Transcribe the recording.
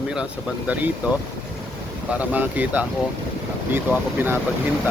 Camera sa banda rito para makita ako. At dito ako pinapaghintay.